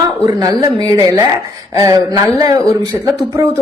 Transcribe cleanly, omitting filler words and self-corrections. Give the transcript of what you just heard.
ஒரு நல்ல மேடையில நல்ல ஒரு விஷயத்துல துப்புரவு.